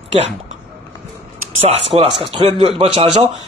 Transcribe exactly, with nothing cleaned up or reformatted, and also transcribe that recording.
كيحمق. بصحتك وراحتك. تدخلي بغات شي حاجة.